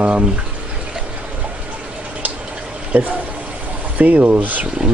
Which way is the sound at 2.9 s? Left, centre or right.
Right.